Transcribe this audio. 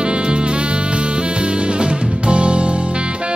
(no speech)